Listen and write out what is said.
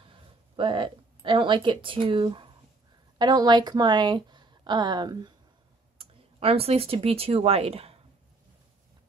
But I don't like it too, I don't like my arm sleeves to be too wide.